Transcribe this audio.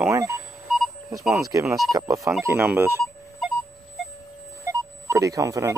Coin. This one's given us a couple of funky numbers. Pretty confident.